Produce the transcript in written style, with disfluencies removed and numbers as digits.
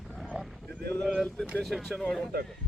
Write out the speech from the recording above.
ते देवदळाला ते सेक्शन वाढवून टाका.